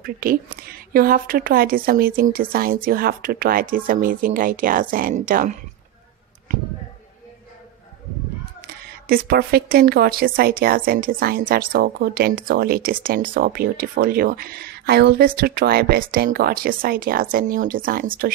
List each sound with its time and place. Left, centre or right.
0.0 s a woman's voice: right
8.6 s a woman's voice: right